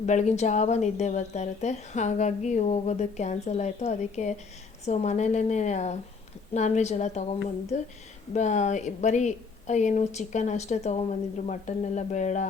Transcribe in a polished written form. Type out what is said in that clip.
ಬೆಳಗಿನ ಜಾವ ನಿದ್ದೆ ಬರ್ತಾ ಇರುತ್ತೆ. ಹಾಗಾಗಿ ಹೋಗೋದಕ್ಕೆ ಕ್ಯಾನ್ಸಲ್ ಆಯಿತು. ಅದಕ್ಕೆ ಸೊ ಮನೇಲೇ ನಾನ್ ವೆಜ್ ಎಲ್ಲ ತೊಗೊಂಬಂದು ಬರೀ ಏನು ಚಿಕನ್ ಅಷ್ಟೇ ತೊಗೊಂಬಂದಿದ್ರು, ಮಟನ್ನೆಲ್ಲ ಬೇಡ.